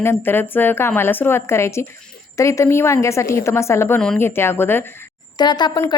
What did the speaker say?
नंतरच कामाला सुरुवात करायची. तर इथं मी वांग्यासाठी इथं मसाला बनवून घेते अगोदर. तर आता आपण.